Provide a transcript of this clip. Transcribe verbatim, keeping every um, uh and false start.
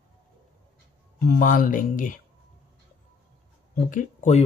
मान लेंगे। ओके, कोई।